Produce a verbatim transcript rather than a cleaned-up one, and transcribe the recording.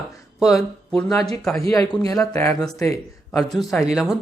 पण पूर्णाजी काही ऐकून घ्यायला तयार नसते. अर्जुन सायलीला म्हणतो.